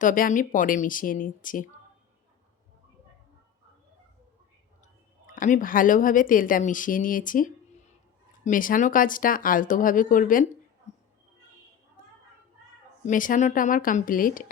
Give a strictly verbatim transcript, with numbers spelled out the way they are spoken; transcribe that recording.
তবে আমি পরে মিশিয়ে নিচ্ছি। আমি ভালোভাবে তেলটা মিশিয়ে নিয়েছি। মেশানো কাজটা আলতোভাবে করবেন। মেশানোটা আমার কমপ্লিট।